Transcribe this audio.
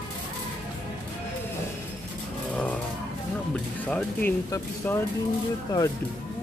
Nak beli sardin tapi sardin dia tak ada.